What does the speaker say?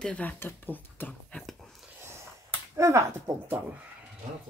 De waterpomptang heb. Een waterpomptang.